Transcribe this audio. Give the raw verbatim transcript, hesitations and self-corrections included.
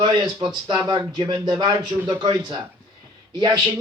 To jest podstawa, gdzie będę walczył do końca. I ja się